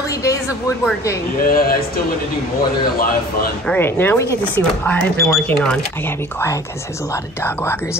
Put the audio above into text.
Early days of woodworking. Yeah, I still want to do more. They're a lot of fun. All right, now we get to see what I've been working on. I got to be quiet because there's a lot of dog walkers